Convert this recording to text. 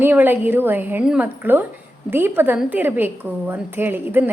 ಮನೆಯೊಳಗಿರುವ ಹೆಣ್ಮಕ್ಳು ದೀಪದಂತೆ ಇರಬೇಕು ಅಂಥೇಳಿ ಇದನ್ನು.